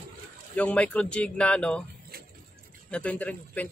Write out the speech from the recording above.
Yung micro jig na ano, na 20